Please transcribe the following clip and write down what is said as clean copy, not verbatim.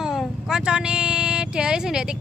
Koncone Deli sing ndek.